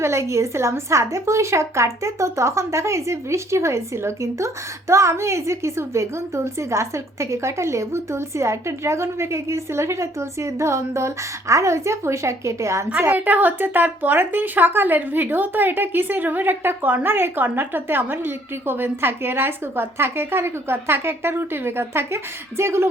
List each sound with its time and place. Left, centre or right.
0.0 s speech: right
12.9 s speech: right